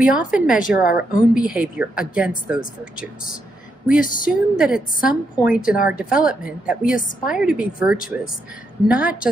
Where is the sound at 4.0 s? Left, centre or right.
Left.